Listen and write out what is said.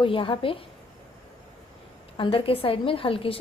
तो यहाँ पे अंदर के साइड में हल्की सी।